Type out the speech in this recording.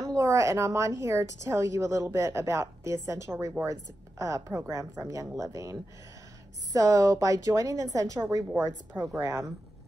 I'm Laura, and I'm on here to tell you a little bit about the Essential Rewards program from Young Living. So by joining the Essential Rewards program,